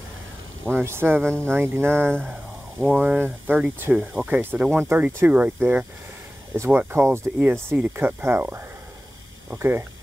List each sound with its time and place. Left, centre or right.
0.7 s speech: right
6.5 s speech: right